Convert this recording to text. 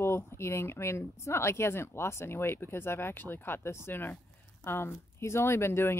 Eating. I mean, it's not like he hasn't lost any weight because I've actually caught this sooner. He's only been doing